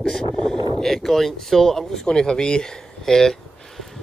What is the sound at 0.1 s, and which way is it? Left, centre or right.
Speech, centre.